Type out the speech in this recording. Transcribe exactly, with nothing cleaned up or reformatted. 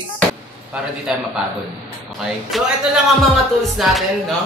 Para di tayo mapagod. Okay? So, ito lang ang mga tools natin, no?